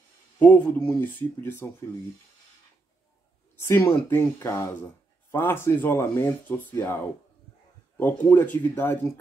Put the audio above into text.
Povo do município de São Felipe, se mantenha em casa, faça isolamento social, procure atividade em